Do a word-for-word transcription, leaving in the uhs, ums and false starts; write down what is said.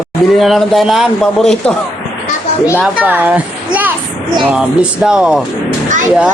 Bili na naman tayo ng paborito. Tinapay. Less. Less. Oh, bliss daw. Yeah.